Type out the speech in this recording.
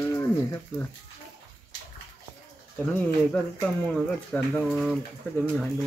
Nyiam tshaj plaws. Cov hnub koj txaj muag los koj tsis kam nrog koj cov me nyuam hais lus.